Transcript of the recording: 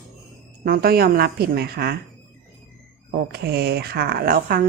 น้องต้องยอมรับผิดไหมคะ โอเคค่ะ แล้วครั้ง